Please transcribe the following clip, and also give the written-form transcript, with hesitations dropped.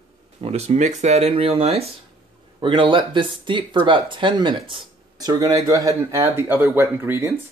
We'll just mix that in real nice. We're going to let this steep for about 10 minutes. So we're going to go ahead and add the other wet ingredients.